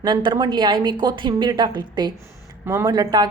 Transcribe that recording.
नंतर म्हटली, आई मी कोथिंबीर टाकते. मग म्हटलं टाक.